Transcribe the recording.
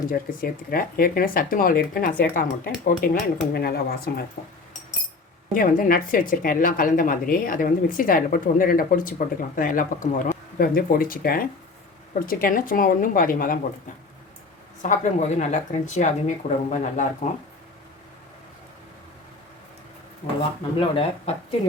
கொஞ்சம் இருக்குது சேர்த்துக்கிறேன். ஏற்கனவே சத்து மாவில் இருக்குது, நான் சேர்க்காம விட்டேன். போட்டிங்கன்னா இன்னும் கொஞ்சம் நல்லா வாசமாக இருக்கும். இங்கே வந்து நட்ஸ் வச்சுருக்கேன், எல்லாம் கலந்த மாதிரி. அதை வந்து மிக்ஸி ஜாரில் போட்டு ஒன்று ரெண்டை பொடிச்சு போட்டுக்கலாம். அப்போ தான் எல்லா பக்கமும் வரும். இப்போ வந்து பொடிச்சிட்டேன்னா சும்மா ஒன்றும் பாதியமாக தான் போட்டிருக்கேன். சாப்பிடும்போது நல்லா க்ரன்ச்சியாக அதுவுமே கூட ரொம்ப நல்லாயிருக்கும். அவ்வளோதான் நம்மளோட 10.